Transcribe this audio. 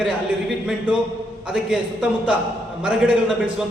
ಅಲ್ಲಿ ರಿವಿಟ್ಮೆಂಟು, ಅದಕ್ಕೆ ಸುತ್ತಮುತ್ತ ಮರಗಿಡಗಳನ್ನ ಬೆಳೆಸುವಂತ.